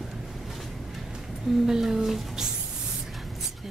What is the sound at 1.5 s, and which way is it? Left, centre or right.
Speech, centre.